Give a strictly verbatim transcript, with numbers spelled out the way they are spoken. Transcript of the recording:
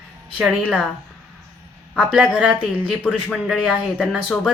शनीला आपल्या घरातील जी पुरुष मंडळी आहे त्यांना सोबत.